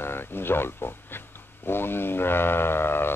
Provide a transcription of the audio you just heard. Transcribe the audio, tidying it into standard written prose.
In zolfo, un